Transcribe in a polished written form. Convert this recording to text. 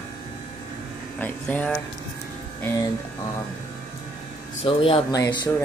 Right there. And so we have Mayashura